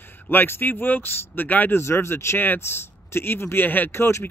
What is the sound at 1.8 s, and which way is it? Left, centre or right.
Speech, left.